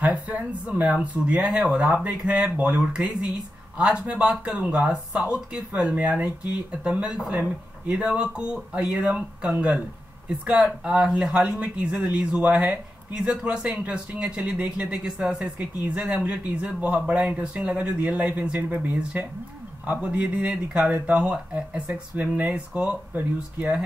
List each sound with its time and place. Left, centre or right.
0.0 s speech: centre